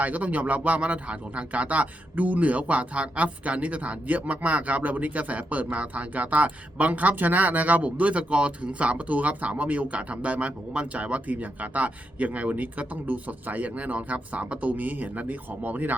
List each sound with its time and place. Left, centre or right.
0.0 s speech: right